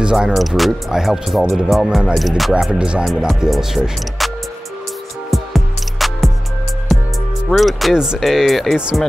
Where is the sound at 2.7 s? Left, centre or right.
Right.